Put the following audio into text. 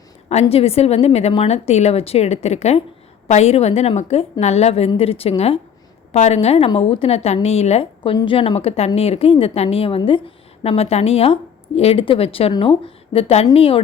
5 whistle வந்து மிதமான தீயில வச்சு எடுத்திருக்கேன். பயிறு வந்து நமக்கு நல்லா வெந்துருச்சுங்க. பாருங்கள், நம்ம ஊற்றின தண்ணியில் கொஞ்சம் நமக்கு தண்ணி இருக்குது. இந்த தண்ணியை வந்து நம்ம தனியாக எடுத்து வச்சிடணும். இந்த தண்ணியோட